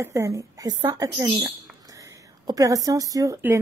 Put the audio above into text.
الثاني، الحصة الثانية، opérations sur les.